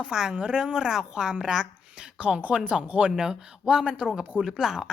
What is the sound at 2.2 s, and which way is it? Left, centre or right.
Speech, right.